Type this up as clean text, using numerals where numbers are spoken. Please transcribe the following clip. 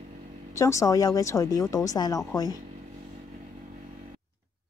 將所有嘅材料倒晒落去。